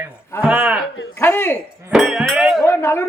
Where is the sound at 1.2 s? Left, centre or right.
Left.